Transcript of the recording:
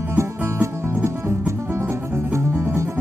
(no speech)